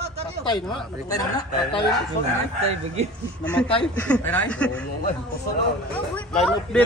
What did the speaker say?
Patay na. Patay na. Patay na. Patay bagi. Namatay. Patay na. Line of death.